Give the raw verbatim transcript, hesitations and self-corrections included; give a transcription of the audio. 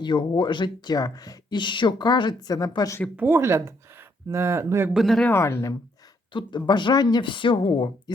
Його життя. І що кажеться на перший погляд, е, ну, якби нереальним. Тут бажання всього. І